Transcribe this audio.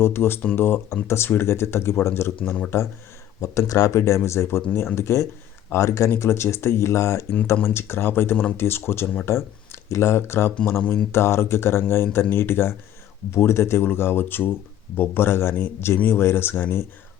లోతుగా వస్తుందో అంత స్పీడ్గా అయితే తగ్గిపోవడం జరుగుతుంది అనమాట. మొత్తం క్రాపే డ్యామేజ్ అయిపోతుంది. అందుకే ఆర్గానిక్లో చేస్తే ఇలా ఇంత మంచి క్రాప్ అయితే మనం తీసుకోవచ్చు అనమాట. ఇలా క్రాప్ మనం ఇంత ఆరోగ్యకరంగా ఇంత నీట్గా బూడిద తెగులు కావచ్చు, బొబ్బర కానీ, జెమీ వైరస్ కానీ.